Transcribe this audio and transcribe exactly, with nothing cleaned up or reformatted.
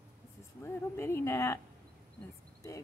It's this little bitty gnat, this big